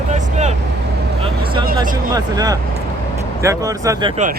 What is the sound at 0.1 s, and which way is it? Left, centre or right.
Vehicle, right.